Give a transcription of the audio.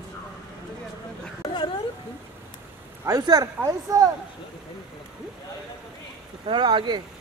Ayush sir, Ayush sir थोड़ा आगे।